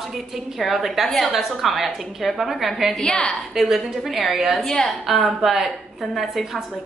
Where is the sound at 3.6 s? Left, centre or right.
Centre.